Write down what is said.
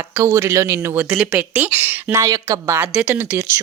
పక్క ఊరిలో నిన్ను వదిలిపెట్టి నా యొక్క బాధ్యతను తీర్చు.